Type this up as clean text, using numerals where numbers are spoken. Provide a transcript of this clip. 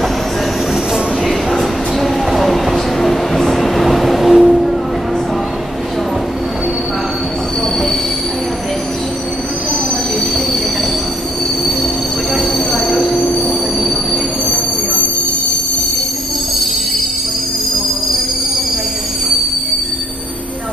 発、東急バス17号福知山行きです。以上、亀岡、安神戸、綾部、終点福知山の順に停車いたします。ご乗車には乗車券とともにご注意いただくよう、ご理解とご協力をお願いいたします。なお。